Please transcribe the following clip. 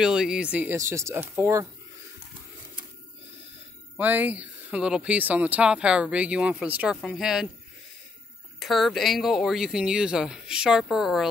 Really easy. It's just a four-way, a little piece on the top, however big you want for the Styrofoam head, curved angle, or you can use a sharper or a